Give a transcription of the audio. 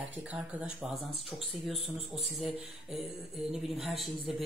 Erkek arkadaş bazen çok seviyorsunuz. O size ne bileyim her şeyinizde.